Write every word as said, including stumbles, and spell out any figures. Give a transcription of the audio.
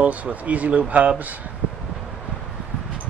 With Easy Lube hubs.